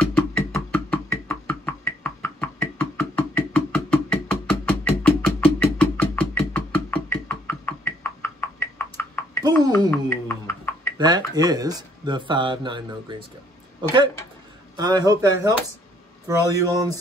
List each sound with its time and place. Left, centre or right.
0.0 s a sound: centre
11.0 s speech: centre
14.8 s speech: centre